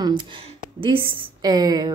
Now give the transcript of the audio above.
This.